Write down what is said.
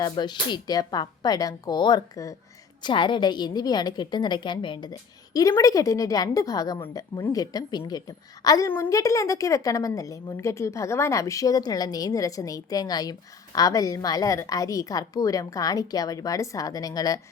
Bedsheet, പപ്പടം, cork, ചരട് എന്നിവയാണ് കെട്ടുനിറയ്ക്കാൻ വേണ്ടത്. ഇരുമുടിക്കെട്ടിന് രണ്ട് ഭാഗമുണ്ട്, മുൻകെട്ടും പിൻകെട്ടും. അതിൽ മുൻകെട്ടിൽ എന്തൊക്കെ വെക്കണമെന്നല്ലേ? മുൻകെട്ടിൽ ഭഗവാൻ അഭിഷേകത്തിനുള്ള നെയ്യ് നിറച്ച നെയ്ത്തേങ്ങായും അവൽ, മലർ, അരി, കർപ്പൂരം, കാണിക്ക, വഴിപാട് സാധനങ്ങൾ.